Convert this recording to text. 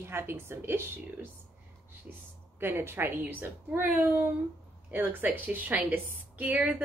Having some issues. She's gonna try to use a broom. It looks like she's trying to scare the